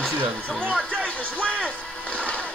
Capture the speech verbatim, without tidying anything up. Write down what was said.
Bir şey derdi şöyle. Lamar Davis, where is